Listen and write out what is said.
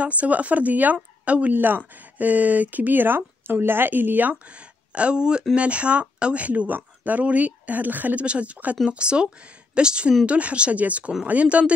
سواء فردية أو لا كبيرة أو لا عائلية أو مالحة أو حلوة. ضروري هذا الخليط باش غادي تبقى تنقصوا باش تفندوا الحرشه ديالكم. غادي نبدا نضيف.